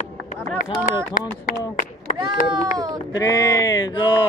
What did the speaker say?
Cambio, Tonso. 3, 2.